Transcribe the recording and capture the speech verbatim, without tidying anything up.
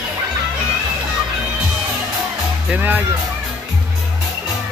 Tiene alguien.